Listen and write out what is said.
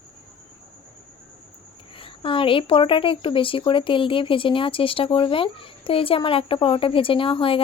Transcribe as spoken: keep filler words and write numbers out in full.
আর এই পরোটাটা একটু বেশি করে তেল দিয়ে ভেজে নেওয়ার চেষ্টা করবেন। তো এই যে আমার একটা পরোটা ভেজে নেওয়া হয়ে গেল।